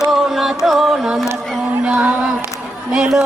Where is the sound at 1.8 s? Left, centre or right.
Centre.